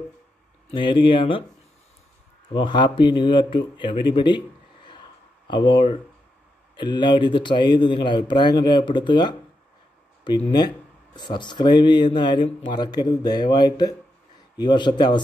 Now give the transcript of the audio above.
നേരുകയാണ്. അപ്പോൾ happy new year to everybody. അപ്പോൾ എല്ലാവരും ഇത് ട്രൈ ചെയ്ത് നിങ്ങളുടെ അഭിപ്രായങ്ങൾ രേഖപ്പെടുത്തുക. പിന്നെ സബ്സ്ക്രൈബ് ചെയ്യുന്ന കാര്യം മറക്കരുത് ദയവായിട്ട്. ഈ വർഷത്തെ അവസാനം.